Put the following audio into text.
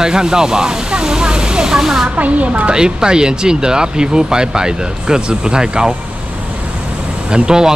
才看到吧？晚上的话，夜班吗？半夜吗？戴眼镜的啊，皮肤白白的，个子不太高，很多网。